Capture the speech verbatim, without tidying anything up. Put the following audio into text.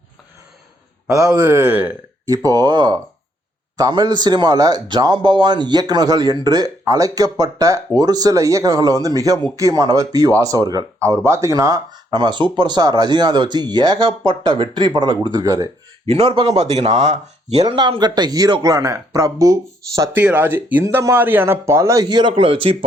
அதாவது இப்போது தமிழ் சினிமாவில் ஜாம்பவான் இயக்குநர்கள் என்று அழைக்கப்பட்ட ஒரு சில இயக்குநர்களில் வந்து மிக முக்கியமானவர் பி வாசு அவர்கள். அவர் பார்த்தீங்கன்னா நம்ம சூப்பர் ஸ்டார் ரஜினிகாந்தை வச்சு ஏகப்பட்ட வெற்றி படங்களை கொடுத்துருக்காரு. இன்னொரு பக்கம் பார்த்தீங்கன்னா இரண்டாம் கட்ட ஹீரோக்களான பிரபு, சத்யராஜ் இந்த மாதிரியான பல ஹீரோக்களை வச்சு.